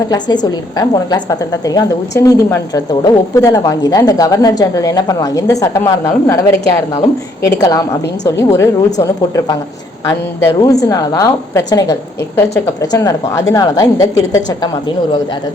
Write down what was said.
கிளாஸ்லேயே சொல்லியிருப்பேன், போன கிளாஸ் பார்த்துருந்தா தெரியும். அந்த உச்சநீதிமன்றத்தோட ஒப்புதலை வாங்கி தான் இந்த கவர்னர் ஜெனரல் என்ன பண்ணலாம், எந்த சட்டமாக இருந்தாலும் நடவடிக்கையாக இருந்தாலும் எடுக்கலாம் அப்படின்னு சொல்லி ஒரு ரூல்ஸ் ஒன்று போட்டிருப்பாங்க. அந்த ரூல்ஸ்னால தான் பிரச்சனைகள், எக்கச்சக்க பிரச்சனை நடக்கும். அதனால தான் இந்த திருத்த சட்டம் அப்படின்னு உருவாகுது. அதாவது.